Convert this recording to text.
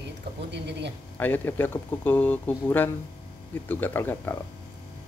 Itu ke Pudin jadinya. Ayah tiap-tiap ke kuburan itu gatal-gatal.